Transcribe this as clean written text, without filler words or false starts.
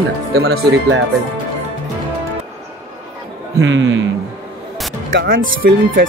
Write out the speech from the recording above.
તે મને શું રિપ્લાય આપે છે? Cannes film.